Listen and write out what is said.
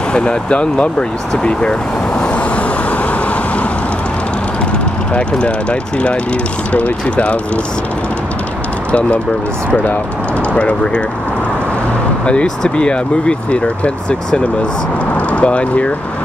And Dunn Lumber used to be here. Back in the 1990s, early 2000s, Dunn Lumber was spread out right over here. And there used to be a movie theater, Kent Six Cinemas, behind here.